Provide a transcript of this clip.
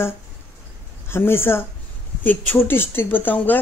हमेशा एक छोटी सी ट्रिक बताऊंगा।